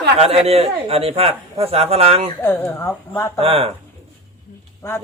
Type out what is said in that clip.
อันนี้ภาคภาษาฝรั่ง เออเออเอามาต่อ อ่า มา